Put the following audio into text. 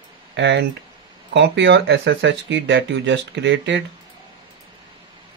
and copy your SSH key that you just created.